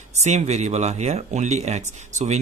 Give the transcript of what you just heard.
Same variable are here, only x. So we